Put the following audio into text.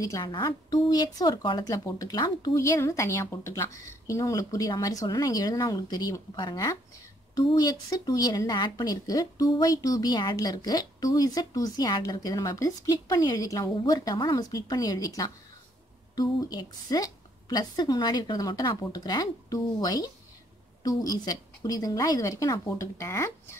எழுதிக்கலாம்னா 2x ஒரு காலத்தில் போட்டுக்கலாம், 2a வந்து தனியாக போட்டுக்கலாம். இன்னும் உங்களுக்கு புரியுற மாதிரி சொல்லணும், நான் இங்கே எழுதுனா உங்களுக்கு தெரியும் பாருங்கள். 2x 2a ரெண்டு ஆட் பண்ணியிருக்கு, 2y 2b ஆடில் இருக்குது, 2z 2c ஆடில் இருக்குது. இதை நம்ம எப்படி ஸ்ப்ளிட் பண்ணி எழுதிக்கலாம். ஒவ்வொரு டேர்மாக நம்ம ஸ்ப்ளிட் பண்ணி எழுதிக்கலாம். 2x ப்ளஸ்ஸுக்கு முன்னாடி இருக்கிறத மட்டும் நான் போட்டுக்கிறேன், 2y 2z. புரியுதுங்களா? இது வரைக்கும் நான் போட்டுக்கிட்டேன்.